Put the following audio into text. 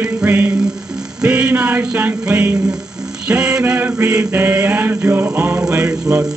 Cream. Be nice and clean. Shave every day and you'll always look.